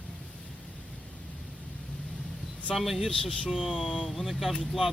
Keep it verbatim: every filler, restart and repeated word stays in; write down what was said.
Саме гірше, що вони кажуть, ладно.